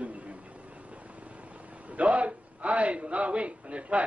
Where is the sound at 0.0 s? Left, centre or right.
Right.